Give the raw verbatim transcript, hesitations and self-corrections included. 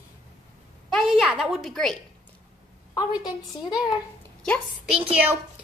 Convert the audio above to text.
Yeah, yeah, yeah, that would be great. All right then, see you there. Yes, thank you.